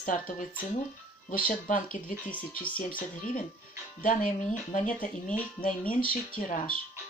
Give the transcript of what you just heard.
Стартовую цену в Ощадбанке 2070 гривен. Данная монета имеет наименьший тираж.